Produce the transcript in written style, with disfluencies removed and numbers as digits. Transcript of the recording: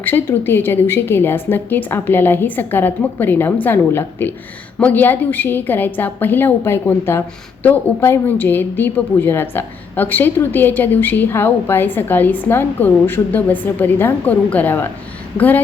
अक्षय तृतीयेच्या दिवशी केल्यास नक्कीच आपल्यालाही सकारात्मक परिणाम जाणवू लागतील. मग या दिवशी करायचा पहिला उपाय कोणता? तो उपाय म्हणजे दीपपूजनाचा. अक्षय तृतीयेच्या दिवशी हा उपाय सकाळी स्नान करून शुद्ध वस्त्र परिधान करून करावा. घराच्या